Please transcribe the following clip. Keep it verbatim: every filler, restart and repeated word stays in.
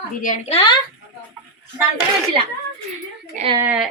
ബിരിയാണി ആ തണുത്തത് വെച്ചില്ല.